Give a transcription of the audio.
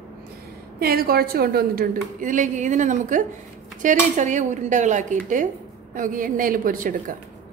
ഞാൻ ഇത് കുഴച്ച് കൊണ്ടുവന്നിട്ടുണ്ട്. ഇതിനെ നമുക്ക് ചെറിയ ചെറിയ ഉരുണ്ടകളാക്കിയിട്ട് നമുക്ക് എണ്ണയിൽ പൊരിച്ചെടുക്കാം.